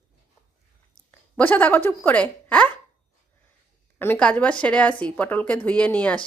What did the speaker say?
বসে থাকো চুপ করে, হ্যাঁ আমি কাজ বাজ সেরে আসি, পটলকে ধুইয়ে নিয়ে আসি।